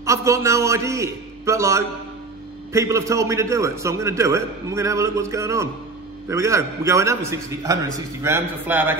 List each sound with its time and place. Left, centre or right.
0.0 s a man's voice: centre